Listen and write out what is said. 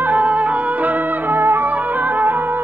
(no speech)